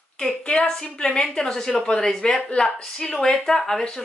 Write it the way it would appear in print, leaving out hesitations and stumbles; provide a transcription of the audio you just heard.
Que queda simplemente, no sé si lo podréis ver, la silueta, a ver si os